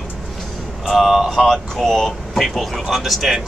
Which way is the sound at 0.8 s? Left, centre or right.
Centre.